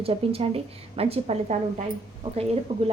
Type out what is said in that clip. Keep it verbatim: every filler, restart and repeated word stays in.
జపించండి, మంచి ఫలితాలు ఉంటాయి. ఒక ఎరుపు గులాబీ.